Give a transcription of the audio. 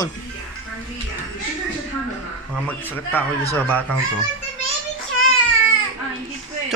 Mga magsakit pa ako dito sa batang to. Ah, hindi pwede.